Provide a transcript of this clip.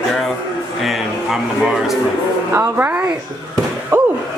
Girl, and I'm Lamar's friend. All right. Ooh.